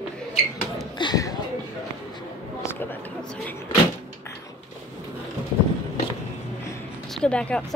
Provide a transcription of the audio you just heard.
Let's go back outside. Let's go back outside.